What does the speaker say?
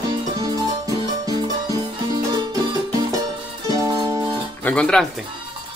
¿Lo encontraste?